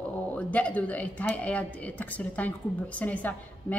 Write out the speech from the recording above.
Oo da-dooda ay tahay ayaad tax returnka ku buuxsanaysaa.